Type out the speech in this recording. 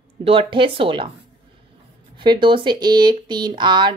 2 अट्ठे 16, फिर 2 से 1 3 8।